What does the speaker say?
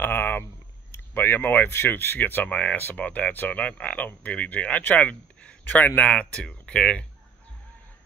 But yeah, my wife, she gets on my ass about that. So I don't really drink. I try not to, okay?